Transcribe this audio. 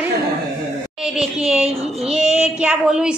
ये देखिए, ये क्या बोलूँ।